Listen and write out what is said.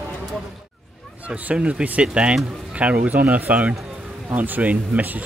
So as soon as we sit down, Carol was on her phone answering messages.